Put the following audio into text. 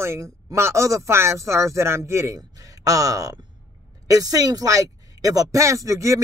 My other 5 stars that I'm getting. It seems like if a pastor give me